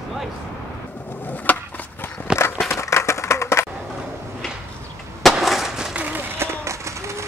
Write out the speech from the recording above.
Nice.